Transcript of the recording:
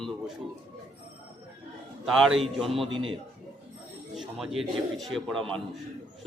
বসু তার এই জন্মদিনে সমাজের যে পিছিয়ে পড়া মানুষ।